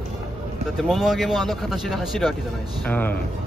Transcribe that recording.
だってもも上げもあの形で走るわけじゃないし。うん。